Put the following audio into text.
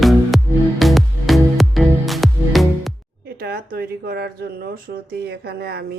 এটা তৈরি করার জন্য শুরুতেই এখানে আমি